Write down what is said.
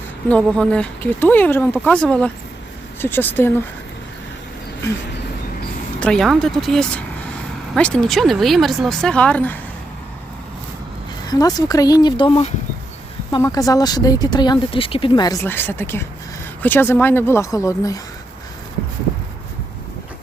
Нового не квітує, вже вам показувала цю частину. Троянди тут є. Бачите, нічого не вимерзло, все гарно. У нас в Україні вдома мама казала, що деякі троянди трішки підмерзли все-таки. Хоча зима й не була холодною.